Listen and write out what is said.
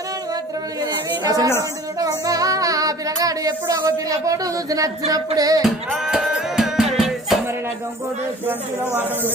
మాత్రం పిల్లగాడు ఎప్పుడో ఒక పిల్ల పోటు చూసి నచ్చినప్పుడే మరి.